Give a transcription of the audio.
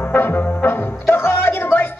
Кто ходит в гости.